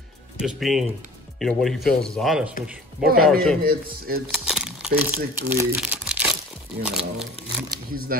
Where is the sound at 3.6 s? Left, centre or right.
Right.